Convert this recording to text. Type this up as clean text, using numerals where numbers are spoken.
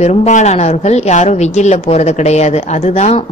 பெரும்பாலானவர்கள் யாரும் வெயில்ல போறது கிடையாது. அதுதான்.